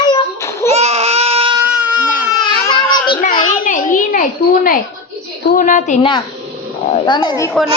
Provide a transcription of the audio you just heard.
ના, ઈ નહીં, ઈ નહીં, તું નહીં, તું નથી, ના, તને દીકો.